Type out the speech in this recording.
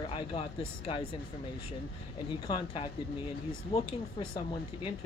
I got this guy's information, and he contacted me, and he's looking for someone to